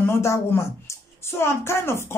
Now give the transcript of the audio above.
Another woman. So I'm kind of.